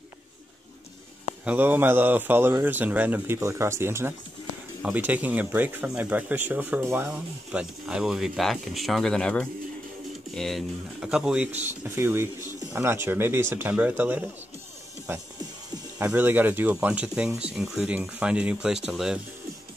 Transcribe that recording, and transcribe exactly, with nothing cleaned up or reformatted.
Hello, my loyal followers and random people across the internet. I'll be taking a break from my breakfast show for a while, but I will be back and stronger than ever in a couple weeks, a few weeks, I'm not sure, maybe September at the latest. But I've really got to do a bunch of things, including find a new place to live,